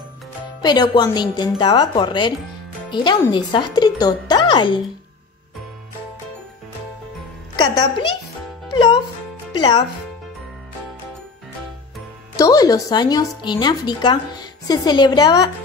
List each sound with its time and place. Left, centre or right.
0.6 s speech: centre
7.5 s a child's voice: centre
12.4 s speech: centre